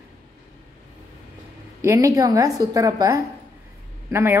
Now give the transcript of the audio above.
எண்ணிக்கோங்க சுற்றுறப்ப நம்ம.